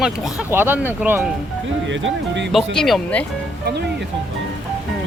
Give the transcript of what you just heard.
이렇게 확 와닿는 그런 그 예전에 우리 무슨 느낌이 없네. 하노이에서인가?